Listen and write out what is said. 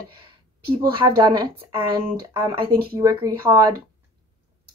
People have done it, and I think if you work really hard,